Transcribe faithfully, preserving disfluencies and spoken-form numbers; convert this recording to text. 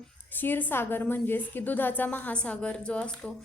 क्षीरसागर म्हणजेच की दुधाचा महासागर जो असतो.